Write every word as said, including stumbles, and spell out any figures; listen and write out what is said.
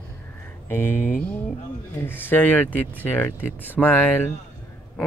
Eh, show your teeth, show your teeth. Smile.